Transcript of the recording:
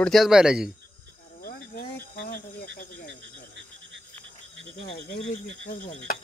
त्याच बैलाची. कारवाड गाय खोंड एकाच गाय. गाय.